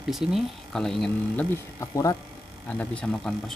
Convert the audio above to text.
Di sini kalau ingin lebih akurat, Anda bisa melakukan.